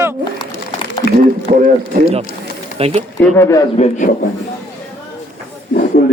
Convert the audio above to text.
Dress পরে আসছে। Thank you. এভাবে আসবেন সবাই স্কুল।